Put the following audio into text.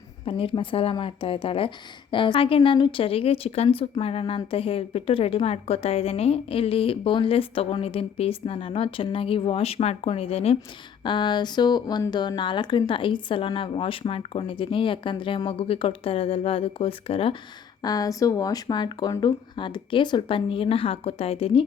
ಪನ್ನೀರ್ ಮಸಾಲ ಮಾಡ್ತಾ ಇದ್ದಾಳೆ. ಹಾಗೆ ನಾನು ಚರಿಗೆ ಚಿಕನ್ ಸೂಪ್ ಮಾಡೋಣ ಅಂತ ಹೇಳಿಬಿಟ್ಟು ರೆಡಿ ಮಾಡ್ಕೋತಾ ಇದ್ದೀನಿ. ಇಲ್ಲಿ ಬೋನ್ಲೆಸ್ ತೊಗೊಂಡಿದ್ದೀನಿ ಪೀಸ್ನ, ನಾನು ಚೆನ್ನಾಗಿ ವಾಶ್ ಮಾಡ್ಕೊಂಡಿದ್ದೀನಿ. ಸೊ ಒಂದು 4ರಿಂದ 5 ಸಲ ನಾನು ವಾಶ್ ಮಾಡ್ಕೊಂಡಿದ್ದೀನಿ, ಯಾಕಂದರೆ ಮಗುಗೆ ಕೊಡ್ತಾ ಇರೋದಲ್ವ, ಅದಕ್ಕೋಸ್ಕರ. ಸೊ ವಾಶ್ ಮಾಡಿಕೊಂಡು ಅದಕ್ಕೆ ಸ್ವಲ್ಪ ನೀರನ್ನ ಹಾಕೋತಾ ಇದ್ದೀನಿ.